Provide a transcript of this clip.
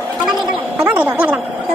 500 daw yan. 500 oh. Ayan, ilan?